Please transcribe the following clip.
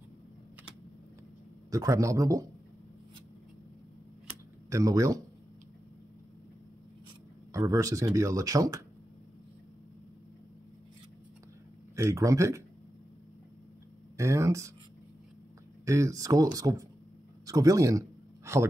The Crabominable, and Mawile. Our reverse is going to be a Lechonk, a Grumpig, and a Scovillain.